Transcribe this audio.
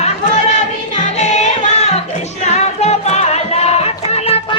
మొర వినలేవా కృష్ణ గోపాల.